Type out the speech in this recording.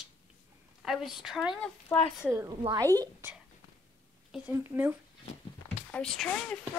I was trying to flash a light. Ethan, move. I was trying to